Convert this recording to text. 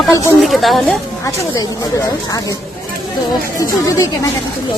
সকাল কোন দিকে তাহলে আছে বোধহয় এদিকে কোথাও আগে। তো কিছু যদি কেনাকাটি করি।